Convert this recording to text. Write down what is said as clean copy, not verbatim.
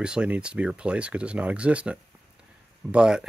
Obviously needs to be replaced because it's non-existent. But